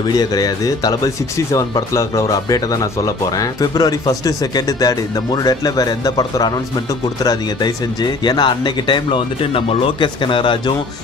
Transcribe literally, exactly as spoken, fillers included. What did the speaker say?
Video கிடையாது. தளபதி sixty seven படத்தில் இருக்கிற ஒரு அப்டேட்டை தான் நான் சொல்ல போறேன். பிப்ரவரி first, second, third இந்த மூணு டேட்ல வேற எந்த படத்தோட அனௌன்ஸ்மெண்ட்டும் கொடுத்துறாதீங்க தயவு செஞ்சு. ஏன்னா அன்னைக்கு டைம்ல வந்துட்டு நம்ம லோகேஷ் கனகராஜும்